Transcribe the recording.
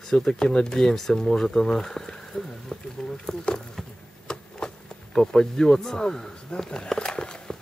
Все-таки надеемся, может, она попадется. Да.